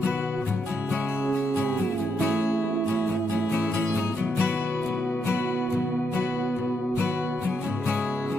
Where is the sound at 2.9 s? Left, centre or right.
Left.